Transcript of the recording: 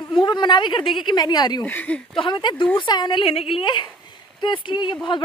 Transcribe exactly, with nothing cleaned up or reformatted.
मुंह पे मना भी कर देगी कि मैं नहीं आ रही हूँ। तो हम इतने दूर से आए उन्हें लेने के लिए, तो इसलिए ये बहुत।